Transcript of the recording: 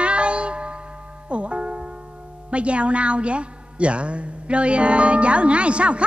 Ủa, mà vào nào vậy? Dạ. Rồi vợ ngay sao khóc?